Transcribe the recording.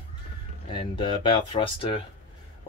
And bow thruster.